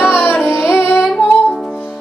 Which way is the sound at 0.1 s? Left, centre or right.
Left.